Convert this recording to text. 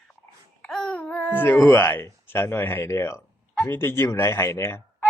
สิอวย สาวน้อยไห้แล้ว มีแต่ยิ้มหลายไห้แน่